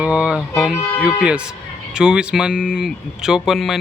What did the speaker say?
Home UPS 54 महिने.